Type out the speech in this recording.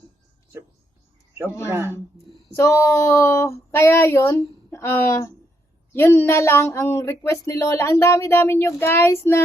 Sobra. So, kaya yun, yun na lang ang request ni Lola. Ang dami-dami nyo guys na.